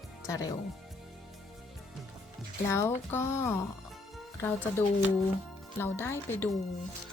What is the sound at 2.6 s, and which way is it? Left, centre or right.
Speech, centre.